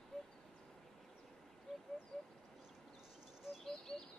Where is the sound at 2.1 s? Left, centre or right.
Centre.